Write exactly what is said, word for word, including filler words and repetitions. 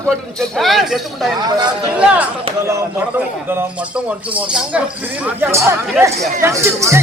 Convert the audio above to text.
போட்டு செத்து செத்து. இதெல்லாம் மட்டும் இதெல்லாம் மட்டும் ஒன்ஸ் மோர்.